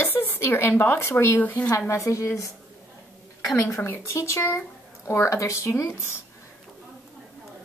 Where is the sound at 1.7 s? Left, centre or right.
Left.